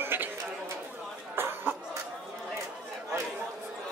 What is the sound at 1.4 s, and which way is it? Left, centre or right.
Cough, right.